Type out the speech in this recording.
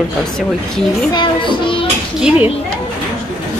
Сколько всего киви. Киви?